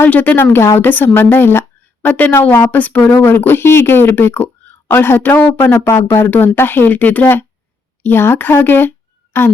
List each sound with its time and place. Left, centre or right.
0.0 s speech: left